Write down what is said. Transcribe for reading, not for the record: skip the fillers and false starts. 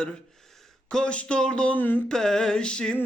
Koşturdun peşinden.